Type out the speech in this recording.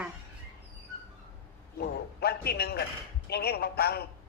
มื้อวันที่ 1 ก็เฮงๆ ปังๆ